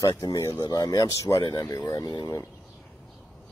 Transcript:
Affecting me a little. I mean, I'm sweating everywhere. I mean,